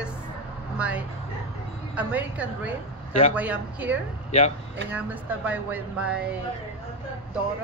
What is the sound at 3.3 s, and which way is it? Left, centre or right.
Speech, centre.